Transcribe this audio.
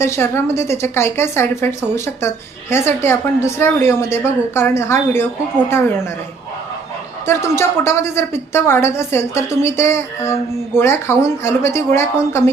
तर शरीरामध्ये त्याचे काय काय साईड इफेक्ट्स होऊ शकतात ह्यासाठी आपण दुसऱ्या व्हिडिओमध्ये बघू, कारण हा व्हिडिओ खूप मोठा होणार आहे. तर तुमच्या पोटामध्ये जर पित्त वाढत असेल तर तुम्ही ते गोळ्या खाऊन, ॲलोपॅथी गोळ्या खाऊन कमी.